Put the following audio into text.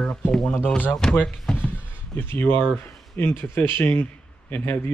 I'll pull one of those out quick. If you are into fishing and have